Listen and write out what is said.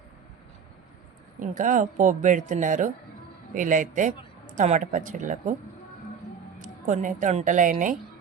ఇంకా పోపు పెడుతున్నారు వీళ్ళైతే టమాటా పచ్చళ్ళకు. కొన్ని అయితే వంటలు అయినాయి.